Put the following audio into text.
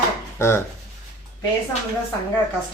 பேசாம இருந்தா சங்க.